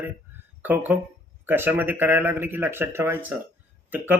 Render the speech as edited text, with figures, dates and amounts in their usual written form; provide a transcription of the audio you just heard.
खवखव कशामध्ये करायला लागले की लक्षात ठेवायचं, ते कफ.